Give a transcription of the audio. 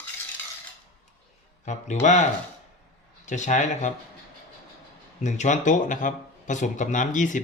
ครับหรือว่า จะใช้นะครับ 1 ช้อนโต๊ะนะครับ ผสมกับน้ำ20